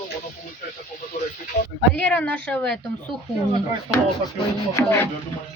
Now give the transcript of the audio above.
Воно виходить помидори як А Лера наша в этом Сухумі. Край стола так його Поїхала. поставлю, я думаю.